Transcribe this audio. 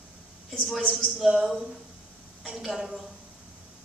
His voice was low and guttural.